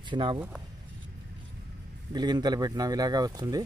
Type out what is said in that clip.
ఇచ్చినావు, గిలిగింతలు పెట్టినావు, ఇలాగా వస్తుంది.